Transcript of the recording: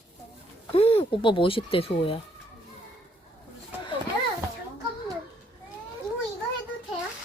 오빠 멋있대, 수호야. 잠깐만. 이모 이거 해도 돼요?